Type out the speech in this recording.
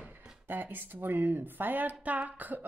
Da ist wohl ein Feiertag.